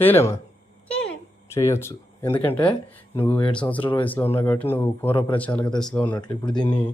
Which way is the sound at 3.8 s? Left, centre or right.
Centre.